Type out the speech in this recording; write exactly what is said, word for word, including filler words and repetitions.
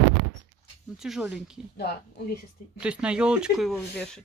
Ну, тяжеленький. Да, увесистый. То есть на елочку его вешать.